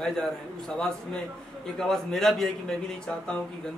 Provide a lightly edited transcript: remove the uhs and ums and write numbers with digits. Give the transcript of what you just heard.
जा रहे हैं। उस आवाज़ में एक आवाज़ मेरा भी है कि मैं भी नहीं चाहता हूँ कि।